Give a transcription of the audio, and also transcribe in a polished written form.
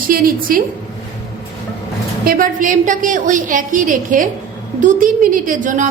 মিশিয়ে নিচ্ছি। এবার ফ্লেমটাকে ওই একই রেখে 2-3 মিনিটের জন্য।